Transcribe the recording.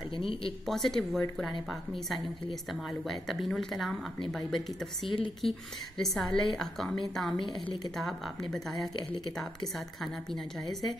यानी एक positive word Quran पाक में ईसाइयों के लिए इस्तेमाल हुआ है। तबीनुल कलाम, आपने बाइबल की तफसीर लिखी। रिसाले अहकाम ताम अहले किताब, आपने बताया कि अहले किताब के साथ खाना पीना जायज़ है।